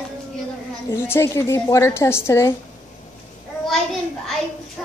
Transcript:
Did you take your deep water test today? Well, I didn't. I.